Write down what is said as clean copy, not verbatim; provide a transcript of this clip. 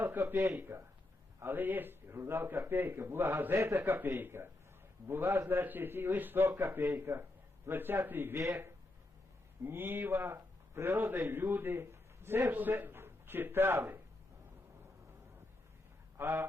«Копейка». Але є журнал «Копейка», була газета «Копейка», була, значить, і листок «Копейка», «20 век», «Ніва», «Природа і люди». Це все читали. А